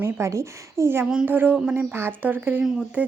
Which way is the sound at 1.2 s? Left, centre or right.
Right.